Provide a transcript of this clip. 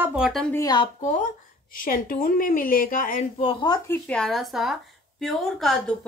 bottom भी आपको shantung में मिलेगा एंड बहुत ही प्यारा सा प्योर का